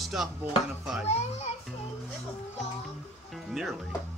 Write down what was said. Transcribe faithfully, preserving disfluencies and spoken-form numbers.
Unstoppable in a fight. Nearly.